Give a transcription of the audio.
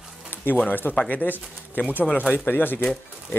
Y bueno, estos paquetes que muchos me los habéis pedido, así que